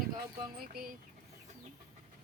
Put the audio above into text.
Nag-abang oy kay.